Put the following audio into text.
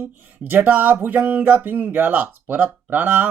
జటాభుజంగ Pingala స్ఫురత్.